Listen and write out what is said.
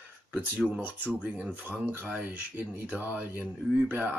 Beziehung noch zuging in Frankreich, in Italien, überall.